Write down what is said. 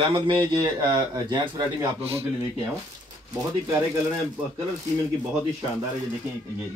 अहमद में ये gents variety में आप लोगों के लिए लेके आया हूँ। बहुत ही प्यारे कलर हैं, कलर स्कीम इनकी बहुत ही शानदार है। ये देखें, ये।